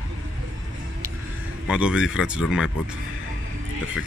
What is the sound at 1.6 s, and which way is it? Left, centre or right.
Speech, centre.